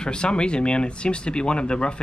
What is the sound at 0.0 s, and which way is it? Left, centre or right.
Speech, left.